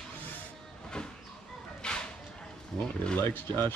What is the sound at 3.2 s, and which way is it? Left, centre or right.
Speech, left.